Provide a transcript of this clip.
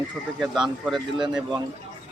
অংশ থেকে দান করে দিলেন এবং।